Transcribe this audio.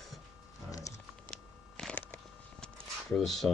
All right. For the Suns.